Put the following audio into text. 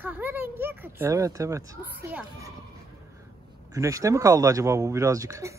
Kahverengiye kaçıyor. Evet. Bu siyah. Güneşte mi kaldı acaba bu birazcık?